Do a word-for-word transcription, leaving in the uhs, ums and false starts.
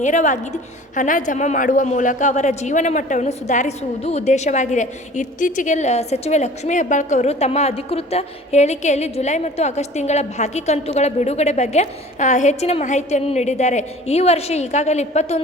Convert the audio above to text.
ನೇರವಾಗಿ ಹಣ ಜಮಾ ಮಾಡುವ ಮೂಲಕ ಅವರ ಜೀವನ ಮಟ್ಟವನ್ನು ಸುಧಾರಿಸುವುದು ಉದ್ದೇಶವಾಗಿದೆ. ಇತ್ತೀಚೆಗೆ ಲ ಸಚಿವೆ ಲಕ್ಷ್ಮೀ ಹೆಬ್ಬಾಳ್ಕರ್ ಅವರು ತಮ್ಮ ಅಧಿಕೃತ ಹೇಳಿಕೆಯಲ್ಲಿ ಜುಲೈ ಮತ್ತು ಆಗಸ್ಟ್ ತಿಂಗಳ ಬಾಕಿ ಕಂತುಗಳ ಬಿಡುಗಡೆ ಬಗ್ಗೆ ಹೆಚ್ಚಿನ ಮಾಹಿತಿಯನ್ನು ನೀಡಿದ್ದಾರೆ. ಈ ವರ್ಷ ಈಗಾಗಲೇ ಇಪ್ಪತ್ತೊಂದು.